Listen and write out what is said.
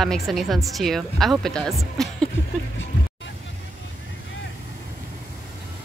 That makes any sense to you. I hope it does.